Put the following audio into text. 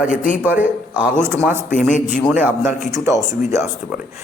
যেতেই পারে আগস্ট মাস প্রেমের জীবনে আপনার কিছুটা অসুবিধা আসতে পারে।